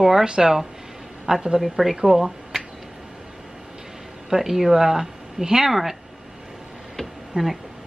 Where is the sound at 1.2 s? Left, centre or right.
Centre.